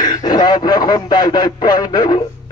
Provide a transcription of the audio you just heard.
সব রকম দায় দায়িত্ব আমি নেব।